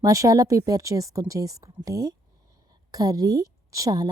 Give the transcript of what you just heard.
Masala prepare చేసుకుంటే curry చాలా.